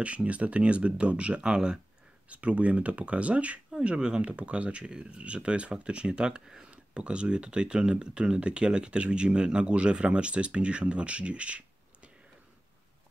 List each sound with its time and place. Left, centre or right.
0.0 s speech: right
2.2 s speech: right